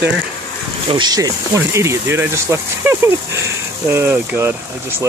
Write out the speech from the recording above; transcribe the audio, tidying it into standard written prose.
There. Oh shit, what an idiot, dude. I just left. Oh god, I just left.